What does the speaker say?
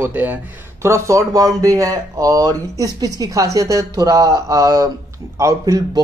होते हैं। थोड़ा शॉर्ट बाउंड्री है और इस पिच की खासियत है थोड़ा आउटफील्ड।